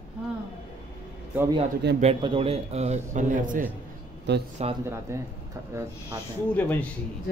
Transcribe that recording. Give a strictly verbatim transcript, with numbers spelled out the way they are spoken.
हाँ। तो अभी आ चुके हैं ब्रेड पकौड़े पन्ने से, तो साथ में चलाते हैं, खाते हैं। सूर्यवंशी।